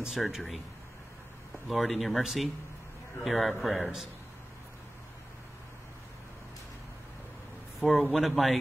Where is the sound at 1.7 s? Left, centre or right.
Centre.